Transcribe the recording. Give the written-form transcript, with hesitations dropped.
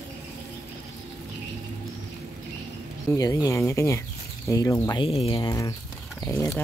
Giờ tới nhà nha cả nhà. Thì luồng 7 thì để tới.